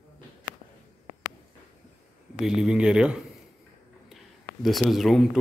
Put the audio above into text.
The living area. This is room 2.